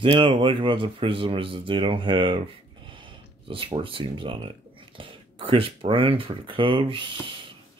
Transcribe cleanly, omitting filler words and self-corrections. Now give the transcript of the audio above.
The thing I don't like about the Prizm is that they don't have the sports teams on it. Kris Bryant for the Cubs.